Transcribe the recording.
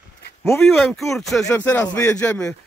Mówiłem, kurczę, że teraz wyjedziemy.